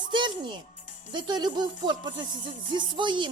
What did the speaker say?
Майстерні, де той любив порпатися зі своїм.